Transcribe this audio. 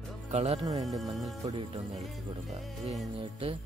കളറിന് വേണ്ടി മഞ്ഞൾപ്പൊടി ഇട്ടൊന്ന് ഇളക്കി കൊടുക്കുക. അത് കഴിഞ്ഞിട്ട്.